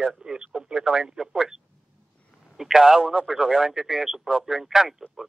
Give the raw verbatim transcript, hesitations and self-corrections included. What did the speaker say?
Es completamente opuesto. Y cada uno, pues obviamente tiene su propio encanto, porque